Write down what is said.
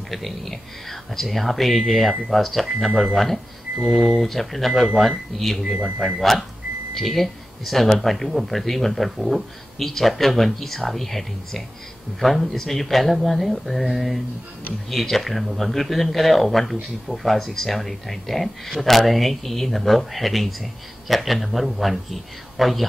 कर देनी है। अच्छा, यहाँ पे जो है आपके पास चैप्टर नंबर 1 है, तो चैप्टर नंबर 1 ये हो गया 1.1, ठीक है। इसमें 1.2, 1.3, 1.4 ये चैप्टर 1 की सारी हेडिंग्स हैं। 1 इसमें जो पहला 1 है ये चैप्टर नंबर 1 को रिप्रेजेंट कर रहा है और 1 2 3 4 5 6 7 8 9 10 बता रहे हैं कि ये number of headings हैं चैप्टर नंबर 1 की। और यहाँ।